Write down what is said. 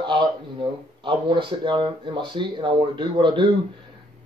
I want to sit down in my seat and I want to do what I do.